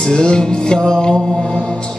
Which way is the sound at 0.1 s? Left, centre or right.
Left.